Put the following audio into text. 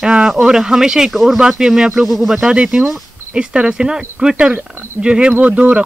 और हमेशा एक और बात भी मैं आप लोगों को बता देती हूँ, इस तरह से ना ट्विटर जो है वो दो।